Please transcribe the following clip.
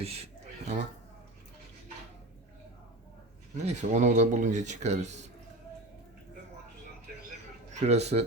Ama neyse, onu da bulunca çıkarız. Şurası.